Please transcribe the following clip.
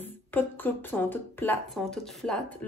Pas de coupe, sont toutes plates, sont toutes flat.